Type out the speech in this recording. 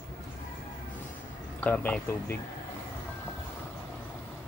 Kanang pa tubig.